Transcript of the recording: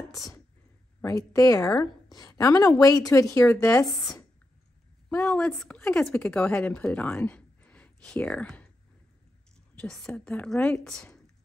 Right there. Now I'm gonna wait to adhere this. Well, I guess we could go ahead and put it on here. Just set that right.